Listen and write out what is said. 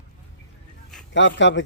ครับครับ.